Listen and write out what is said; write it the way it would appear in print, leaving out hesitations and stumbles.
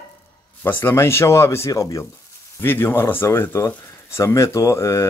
بس لما ينشوى بصير أبيض. فيديو مرة سويته سميته.